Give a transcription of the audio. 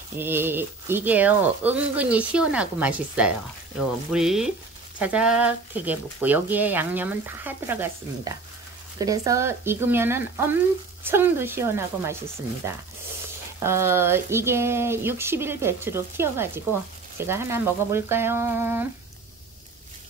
이게요, 은근히 시원하고 맛있어요. 요 물 자작하게 붓고 여기에 양념은 다 들어갔습니다. 그래서 익으면은 엄청도 시원하고 맛있습니다. 이게 60일 배추로 키워가지고 제가 하나 먹어볼까요?